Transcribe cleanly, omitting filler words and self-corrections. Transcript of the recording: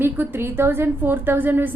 మీకు 3000 4000.